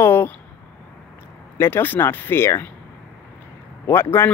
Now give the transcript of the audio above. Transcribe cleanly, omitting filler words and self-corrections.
So let us not fear. What Grandma